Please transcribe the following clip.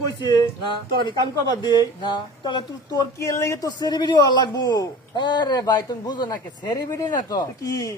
কইছে? না। তোর আমি কাম করবার দেই? না। তাহলে তোর কি লেগে তোর সেলিব্রিটি হওয়ার লাগবো? আরে ভাই, তুমি বুঝো না কে, সেলিব্রিটি না তো। কি?